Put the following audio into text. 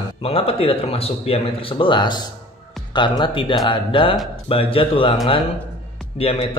Mengapa tidak termasuk diameter 11? Karena tidak ada baja tulangan diameter.